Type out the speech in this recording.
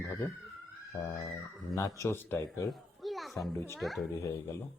ভাবে নাচোস টাইপের স্যান্ডউইচটা তৈরি হয়ে গেল।